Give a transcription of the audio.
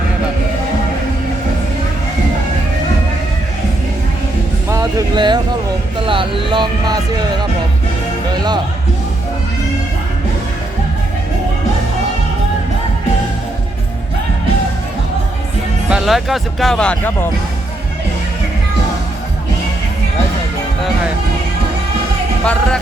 มาถึงแล้วครับผมตลาดลองมาเซอร์ครับผมโดยรอบ899 บาทครับผม ไลฟ์สดอยู่เออไง บัตรรา